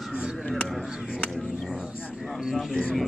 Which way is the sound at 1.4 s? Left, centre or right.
Centre.